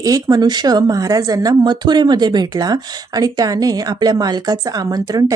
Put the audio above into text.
एक मनुष्य महाराजांना मथुरेमध्ये भेटला आणि त्याने आपल्या मालकाचं आमंत्रण.